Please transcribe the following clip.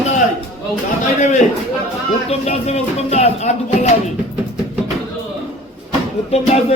তাই নেবে উত্তম দাস দেবে, উত্তম দাস। আর দুপাল্লা হবে, উত্তম দাস।